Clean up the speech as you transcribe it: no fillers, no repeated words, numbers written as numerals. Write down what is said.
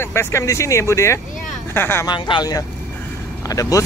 Base camp di sini ya, Bude ya? Iya. Mangkalnya. Ada bus.